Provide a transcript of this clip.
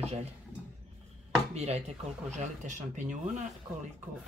Želje. Birajte koliko želite šampinjona, koliko.